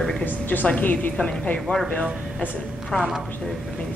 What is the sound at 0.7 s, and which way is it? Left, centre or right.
Speech, left.